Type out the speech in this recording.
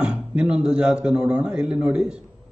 ಇನ್ನೊಂದು ಜಾತಕ ನೋಡೋಣ. ಇಲ್ಲಿ ನೋಡಿ.